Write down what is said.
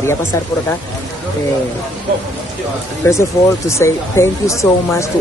Quería pasar por acá. First of all, to say thank you so much to